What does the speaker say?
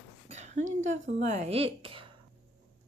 Kind of like.